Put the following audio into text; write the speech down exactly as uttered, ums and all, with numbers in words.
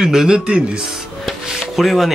ななてんです。これはね。